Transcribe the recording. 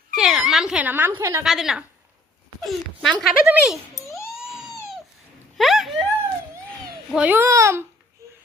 খেয়ে না মাম, খেয়ে না মাম, খেয়ে না, কাঁদে না। মাম খাবে তুমি? হ্যাঁ গয়ম।